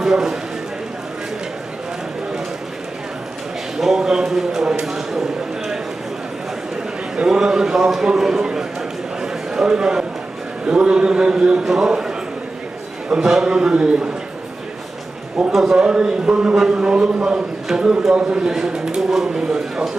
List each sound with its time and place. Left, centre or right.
0.0 s speech: centre
3.8 s speech: centre
7.2 s a man's voice: centre
9.2 s a sound: centre
10.7 s speech: centre
13.2 s speech: centre
15.5 s a man's voice: centre
15.8 s a man's voice: centre